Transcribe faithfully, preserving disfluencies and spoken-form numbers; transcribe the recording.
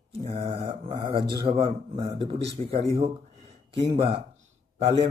রাজ্যসভার ডেপুটি স্পিকারই হোক কিংবা পার্লামেন্ট।